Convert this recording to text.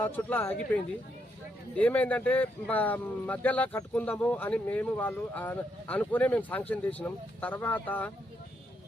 చుట్ల ఆగిపోయింది. ఏమైందంటే మధ్యలో కట్టుకుందాము అని మేము వాళ్ళు అనుకునే మేము శాంక్షన్ చేసినాం. తర్వాత.